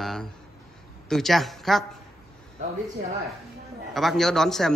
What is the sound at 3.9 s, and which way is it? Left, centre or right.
Speech, centre.